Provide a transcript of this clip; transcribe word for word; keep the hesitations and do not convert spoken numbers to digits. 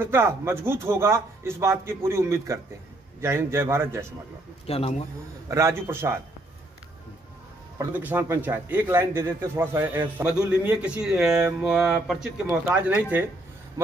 मजबूत होगा, इस बात की पूरी उम्मीद करते हैं। जय हिंद, जय भारत, जय समाजवाद। क्या नाम हुआ? राजू प्रसाद, प्रधान किसान पंचायत। एक लाइन दे देते थोड़ा सा। मधु लिमये किसी परिचित के मोहताज नहीं थे।